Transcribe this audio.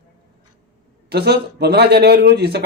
तसंच 15 जानेवारी रोजी सकाळी.